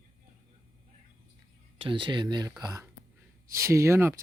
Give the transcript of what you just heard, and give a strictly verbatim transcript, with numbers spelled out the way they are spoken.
전세에 낼까? 시연합.